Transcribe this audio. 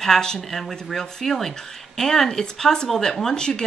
Passion and with real feeling. And it's possible that once you get